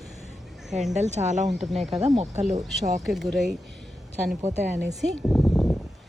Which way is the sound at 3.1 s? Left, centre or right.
Centre.